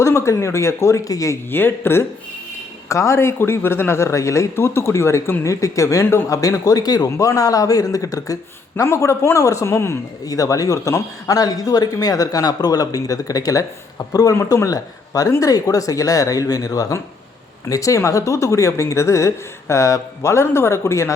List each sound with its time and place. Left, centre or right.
0.0 s speech: left
1.5 s a man's voice: left
8.7 s speech: left
10.2 s a man's voice: left